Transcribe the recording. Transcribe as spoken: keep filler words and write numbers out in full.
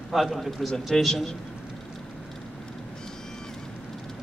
Part of the presentation.